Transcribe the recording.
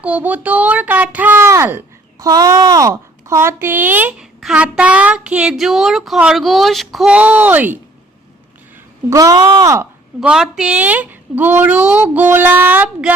কবুতর, কাঁঠাল। খ, খতে খাতা, খেজুর, খরগোশ, খই। গ, গতে গরু, গোলাপ।